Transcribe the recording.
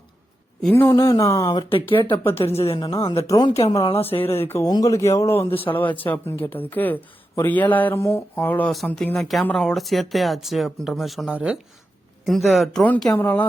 இன்னொன்று நான் அவர்கிட்ட கேட்டப்ப தெரிஞ்சது என்னன்னா, அந்த ட்ரோன் கேமராலாம் செய்கிறதுக்கு உங்களுக்கு எவ்வளோ வந்து செலவாச்சு அப்படின்னு கேட்டதுக்கு ஒரு 7,000மோ அவ்வளோ சம்திங் தான் கேமராவோட சேர்த்தே ஆச்சு அப்படின்ற மாதிரி சொன்னார். இந்த ட்ரோன் கேமராலாம்.